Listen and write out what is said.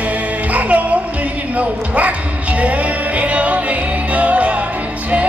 I don't need no rocking chair. He don't need no rocking chair.